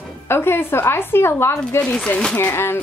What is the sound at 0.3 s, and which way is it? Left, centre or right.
A woman's voice, left.